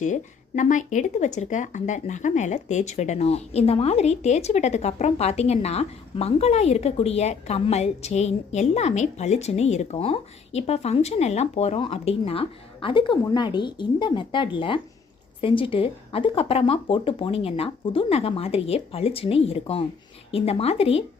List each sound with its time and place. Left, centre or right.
0.0 s speech: left